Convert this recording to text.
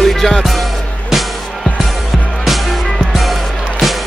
Johnson.